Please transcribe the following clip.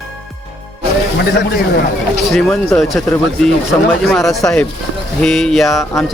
श्रीमंत छत्रपती संभाजी महाराज साहेब हे या आमच्या.